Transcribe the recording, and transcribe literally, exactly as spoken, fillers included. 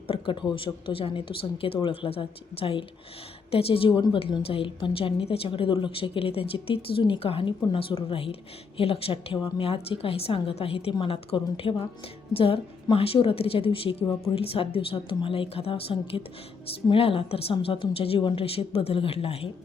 प्रकट होऊ शकतो, ज्याने तो संकेत ओळखला जा जाईल. त्याचे जीवन बदलून जाईल. पण ज्यांनी त्याच्याकडे दुर्लक्ष केले त्यांची तीच जुनी कहाणी पुन्हा सुरू राहील. हे लक्षात ठेवा. मी आज जे काही सांगत आहे ते मनात करून ठेवा. जर महाशिवरात्रीच्या दिवशी किंवा पुढील सात दिवसात तुम्हाला एखादा संकेत मिळाला तर समजा तुमच्या जीवनरेषेत बदल घडला आहे.